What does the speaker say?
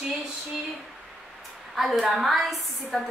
Ceci. Allora, mais.